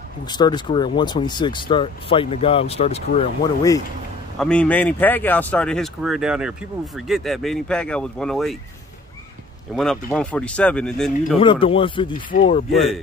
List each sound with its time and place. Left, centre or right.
0.3 s speech: centre
4.4 s speech: centre
9.8 s speech: centre
11.3 s speech: left
12.7 s speech: centre